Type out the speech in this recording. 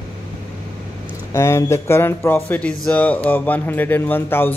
And the current profit is 101,000.